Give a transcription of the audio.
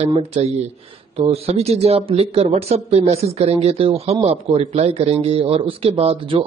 Assignment चाहिए। तो सभी चीज़ें आप लिख कर व्हाट्सएप पे मैसेज करेंगे तो हम आपको रिप्लाई करेंगे और उसके बाद जो।